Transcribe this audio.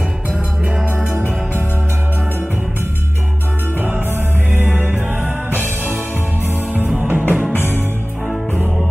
Cambiar. Aquel amor.